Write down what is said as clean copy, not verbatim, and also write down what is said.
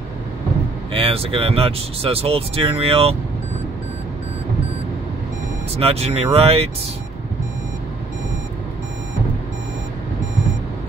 And is it going to nudge? It says hold steering wheel. It's nudging me right.